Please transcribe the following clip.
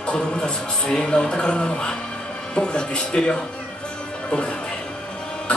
子供たちの声援がお宝なのは僕だって知ってるよ。僕だって。